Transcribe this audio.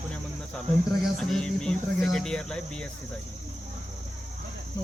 पुण्यामधूनच आलो पवित्रा घ्या सगळ्यांनी, आणि मी पवित्रा घ्या. सेकंड इयरला आहे, BSc आहे.